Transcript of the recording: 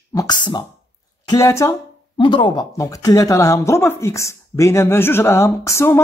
مقسمة، 3 مضروبة، donc 3 راها مضروبة في x، بينما جوج راها مقسومة.